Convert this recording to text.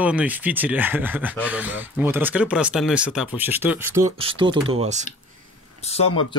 В Питере. Да-да-да. Вот, расскажи про остальной setup вообще. Что тут у вас? Самый